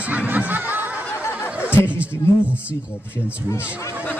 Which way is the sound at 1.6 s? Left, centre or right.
Left.